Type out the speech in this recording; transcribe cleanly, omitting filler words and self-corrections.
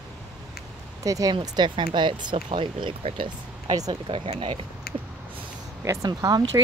Daytime looks different, but it's still probably really gorgeous. I just like to go here at night. We got some palm trees.